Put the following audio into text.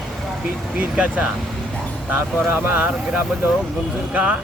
পীরগাছা। তারপর আমার গ্রাম হলো মঞ্জুরখা।